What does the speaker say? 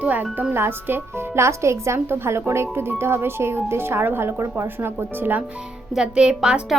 একদম last exam, তো ভালো করে একটু দিতে হবে, সেই উদ্দেশ্যে আরও ভালো করে পড়াশোনা করছিলাম যাতে পাসটা।